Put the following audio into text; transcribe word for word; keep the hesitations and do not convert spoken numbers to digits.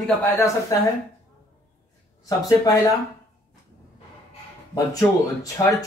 का पाया जा सकता है। सबसे पहला बच्चों छड़।